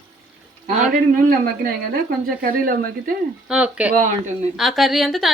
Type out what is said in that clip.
Already నూనెలో మగ్గినాయి కదా, కొంచెం కర్రీలో మగ్గితే బాగుంటుంది. ఆ కర్రీ అంతా.